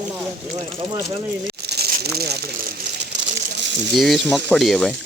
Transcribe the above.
G20 મગફળી છે ભાઈ.